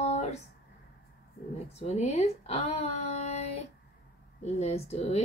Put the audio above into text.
Next one is I. Let's do